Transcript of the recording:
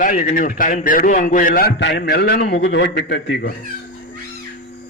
ಈಗ ನೀವು ಟೈಮ್ ಬೇಡು ಹಂಗೂ ಇಲ್ಲ, ಟೈಮ್ ಎಲ್ಲನೂ ಮುಗಿದು ಹೋಗ್ಬಿಟ್ಟೈತಿ ಈಗ.